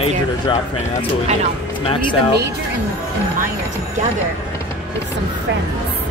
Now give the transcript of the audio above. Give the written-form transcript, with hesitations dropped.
Major to drop, Franny. That's what we need. I know. It's maxed out. We need the major and minor together with some friends.